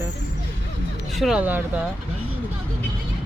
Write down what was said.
Şuralarda.